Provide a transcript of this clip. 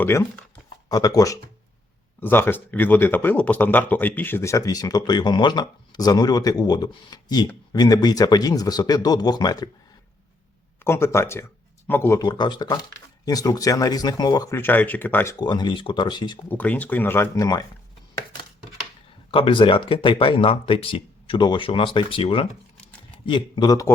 1, а також захист від води та пилу по стандарту IP68, тобто його можна занурювати у воду. І він не боїться падінь з висоти до 2 метрів. Комплектація. Макулатурка ось така. Інструкція на різних мовах, включаючи китайську, англійську та російську. Української, на жаль, немає. Кабель зарядки Type-A на Type-C. Чудово, що у нас Type-C вже. І додатково.